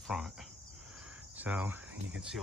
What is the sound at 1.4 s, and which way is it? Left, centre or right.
Speech, centre.